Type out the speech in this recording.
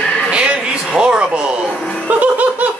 And he's horrible.